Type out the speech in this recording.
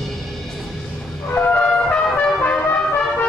(no speech)